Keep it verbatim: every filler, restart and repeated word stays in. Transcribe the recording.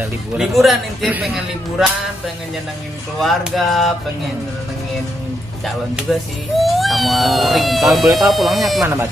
Liburan. Liburan intinya pengen liburan, pengen nyenengin keluarga, pengen nyenengin calon juga sih, sama touring. Kalau boleh tahu pulangnya kemana, Mas?